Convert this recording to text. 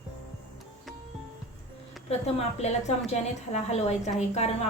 प्रथम आपल्याला चमच्याने ह्याला हलवायचं आहे, कारण.